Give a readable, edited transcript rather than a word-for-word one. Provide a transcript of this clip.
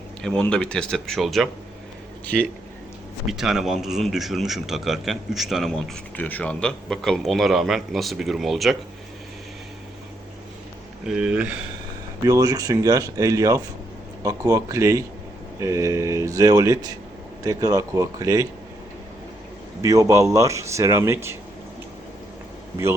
Hem onu da bir test etmiş olacağım. Ki bir tane vantuzunu düşürmüşüm takarken. 3 tane vantuz tutuyor şu anda. Bakalım ona rağmen nasıl bir durum olacak. Biyolojik sünger, elyaf, aqua clay, zeolit, tekrar aqua clay, biyoballar, seramik, biyolojik.